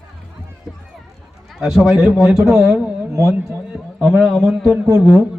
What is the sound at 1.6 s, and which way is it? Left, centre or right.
Speech, centre.